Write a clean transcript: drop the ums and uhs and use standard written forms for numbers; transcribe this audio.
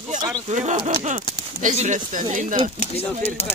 Förresten, Linda.